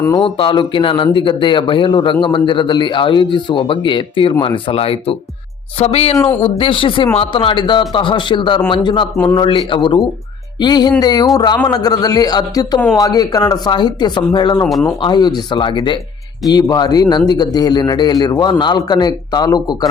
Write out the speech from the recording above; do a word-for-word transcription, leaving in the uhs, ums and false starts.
ತಾಲೂಕಿನ ನಂದಿಗದ್ದೆಯ ಬಯಲು ರಂಗಮಂದಿರದಲ್ಲಿ ಆಯೋಜಿಸುವ ಬಗ್ಗೆ ತೀರ್ಮಾನಿಸಲಾಯಿತು. ಸಭೆಯನ್ನು ಉದ್ದೇಶಿಸಿ ಮಾತನಾಡಿದ ತಹಶೀಲ್ದಾರ್ ಮಂಜುನಾಥ್ ಮುನ್ನೊಳ್ಳಿ ಅವರು, ಈ ಹಿಂದೆಯೂ ರಾಮನಗರದಲ್ಲಿ ಅತ್ಯುತ್ತಮವಾಗಿ ಕನ್ನಡ ಸಾಹಿತ್ಯ ಸಮ್ಮೇಳನವನ್ನು ಆಯೋಜಿಸಲಾಗಿದೆ. ಈ ಬಾರಿ ನಂದಿಗದ್ದೆಯಲ್ಲಿ ನಡೆಯಲಿರುವ ನಾಲ್ಕನೇ ತಾಲೂಕು.